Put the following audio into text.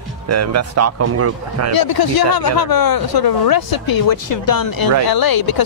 The Invest Stockholm group. Yeah, because you have a sort of recipe which you've done in LA, because.